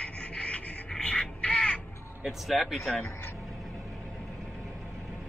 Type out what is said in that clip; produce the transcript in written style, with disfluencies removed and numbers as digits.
It's slappy time.